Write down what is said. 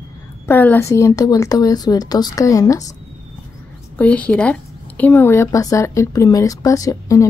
Para la siguiente vuelta voy a subir 2 cadenas, voy a girar y me voy a pasar el primer espacio. En el